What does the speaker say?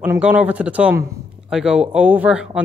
When I'm going over to the thumb, I go over on